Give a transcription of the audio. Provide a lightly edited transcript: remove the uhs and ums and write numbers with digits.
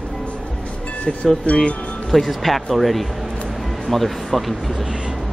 6:03, place is packed already. Motherfucking piece of shit.